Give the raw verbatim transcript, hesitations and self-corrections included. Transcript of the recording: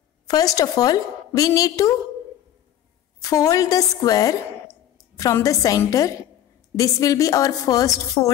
First of all, we need to fold the square from the center. This will be our first fold.